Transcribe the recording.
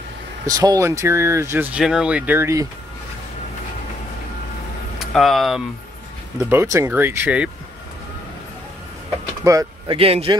This whole interior is just generally dirty. The boat's in great shape. But again,